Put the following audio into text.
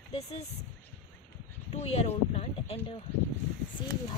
This is 2-year-old plant, and see, you have